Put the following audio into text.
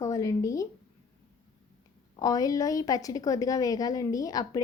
ఆయిల్లో ఈ పచ్చడి కొద్దిగా వేగాలండి, అప్పుడే.